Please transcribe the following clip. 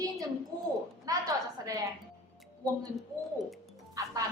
ที่เงินกู้ หน้าจอจะแสดง วงเงินกู้ อัตรา